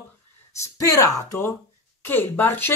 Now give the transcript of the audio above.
sperato che il Barcellona.